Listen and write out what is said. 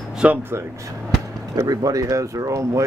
Some things. Everybody has their own way.